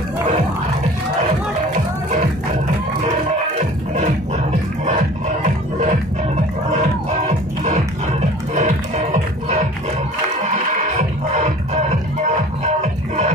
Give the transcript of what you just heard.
(no speech)